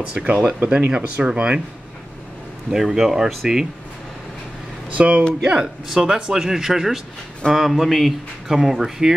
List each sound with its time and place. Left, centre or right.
0.2 s speech: right
2.7 s speech: centre
4.9 s speech: right
5.4 s speech: centre